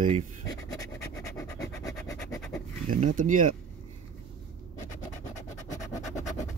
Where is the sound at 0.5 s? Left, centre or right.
Centre.